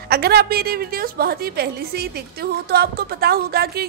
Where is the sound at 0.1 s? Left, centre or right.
Right.